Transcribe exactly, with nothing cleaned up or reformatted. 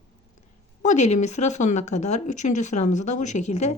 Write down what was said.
Modelimi sıra sonuna kadar üçüncü sıramızı da bu şekilde.